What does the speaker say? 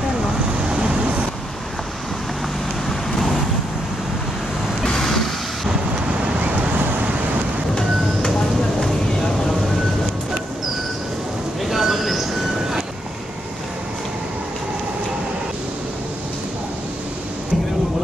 Ibis.